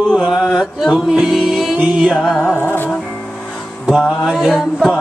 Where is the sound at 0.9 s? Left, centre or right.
Centre.